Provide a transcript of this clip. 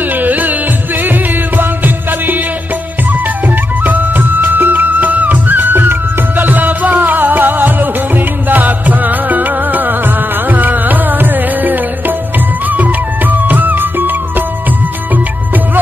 دی ونڈ کریے، گلاں وال ہنیندا تاں۔